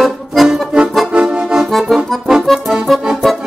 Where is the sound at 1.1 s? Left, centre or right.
Centre.